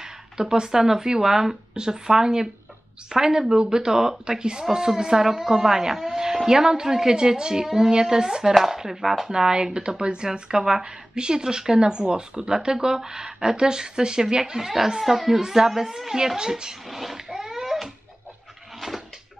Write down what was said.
To postanowiłam, że fajny byłby to taki sposób zarobkowania. Ja mam trójkę dzieci, u mnie też sfera prywatna, jakby to powiedzieć związkowa, wisi troszkę na włosku, dlatego też chcę się w jakimś tam stopniu zabezpieczyć.